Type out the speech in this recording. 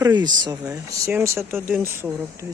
Рисове 71,40.